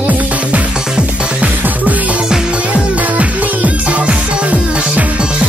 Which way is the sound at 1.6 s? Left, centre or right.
Right.